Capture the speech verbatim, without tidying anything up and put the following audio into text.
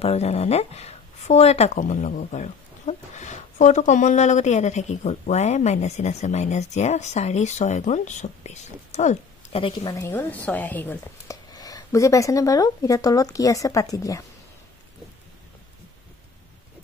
পাৰোঁ জানানে? ফ'ৰ এটা কমন ল'ব পাৰোঁ। হ'ল, ফ'ৰটো কমন লোৱাৰ লগতে ইয়াতে থাকি গ'ল ৱাই, মাইনাছ চিন আছে, মাইনাছ দিয়া, চাৰি ছয় গুণ চৌব্বিছ। হ'ল, ইয়াতে কিমান আহি গ'ল? ছয় আহি গ'ল। বুজি পাইছেনে বাৰু? এতিয়া তলত কি আছে পাতি দিয়া।